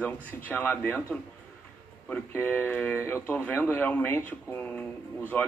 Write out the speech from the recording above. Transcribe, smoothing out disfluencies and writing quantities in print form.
Que se tinha lá dentro, porque eu tô vendo realmente com os olhos.